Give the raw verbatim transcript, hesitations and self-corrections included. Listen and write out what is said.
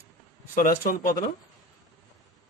So next வந்து பார்த்தோன்னா.